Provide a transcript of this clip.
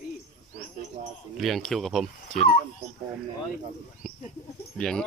เรียงคิวกับผม จืด เลี้ยง